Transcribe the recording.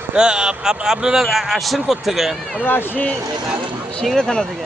আপনারা আসছেন কোত্থেকে? আমরা আসছি সিংড়া থানা থেকে।